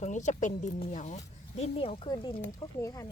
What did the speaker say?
ตรงนี้จะเป็นดินเหนียว ดินเหนียวคือดินพวกนี้ค่ะ